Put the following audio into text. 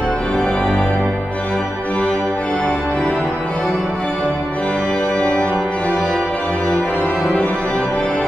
(no speech)